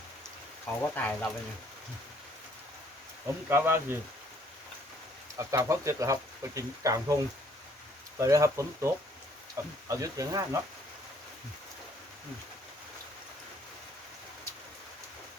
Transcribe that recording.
เขาก็ตายเราไปเนี่ย ผมกะว่าสิ เอาตามความคิดแหละครับ ไปกินกลางทุ่ง ไปเลยครับ ฝนตก เอาอยู่เถียงนาเนาะ